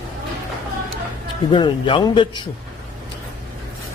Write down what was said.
이번에는 양배추.